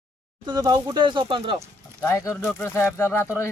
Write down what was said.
तुझा भाऊ कुठे आहे सोपानराव? काय करू डॉक्टर साहेब, त्याला रातोरात.